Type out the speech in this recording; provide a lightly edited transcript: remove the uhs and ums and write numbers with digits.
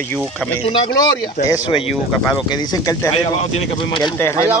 Yuca, mire. Es una gloria. Eso es yuca. Para los que dicen que el terreno, tiene que haber más que el terreno.